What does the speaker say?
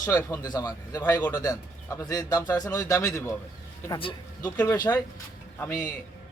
Phone দিয়েছে আমাকে যে ভাই গোটা দেন, আপনি যে দাম চাইছেন ওই দামই দিব আমি। কিন্তু দুঃখের বিষয় আমি।